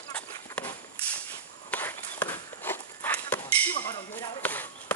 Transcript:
Khi mà vào đầu dưới đâu đấy.